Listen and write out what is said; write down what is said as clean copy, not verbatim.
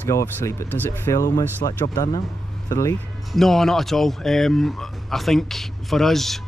To go, obviously, but does it feel almost like job done now for the league? No, not at all. I think for us,